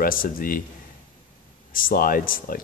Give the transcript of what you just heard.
Rest of the slides like.